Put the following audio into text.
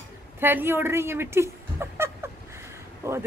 थैलियाँ उड़ रही हैं मिट्टी। वो।